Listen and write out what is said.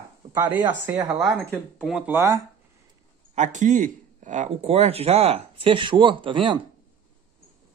Eu parei a serra lá naquele ponto lá. Aqui, o corte já fechou, tá vendo?